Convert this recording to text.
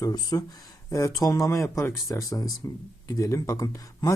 Sorusu. Tonlama yaparak isterseniz gidelim. Bakın.